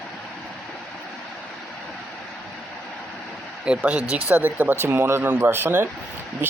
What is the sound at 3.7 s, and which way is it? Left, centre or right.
Speech, centre.